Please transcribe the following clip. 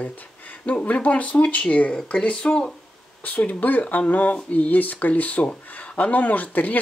Ну, в любом случае, колесо судьбы, оно и есть колесо. Оно может резко.